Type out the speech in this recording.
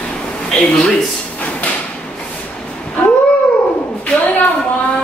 Hey, release. Woo! You only got one.